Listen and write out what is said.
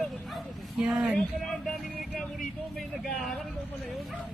Yan. Kaya pala ang daming reklamo rito, may nag-aarang daw pala yun.